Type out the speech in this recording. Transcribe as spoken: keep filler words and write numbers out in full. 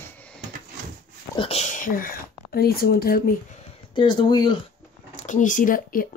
Okay, here. I need someone to help me. There's the wheel. Can you see that? Yeah.